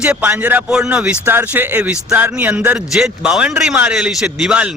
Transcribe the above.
જે પાંજરાપોળનો વિસ્તાર છે એ વિસ્તારની અંદર જે બાઉન્ડ્રી મારેલી છે દિવાલ.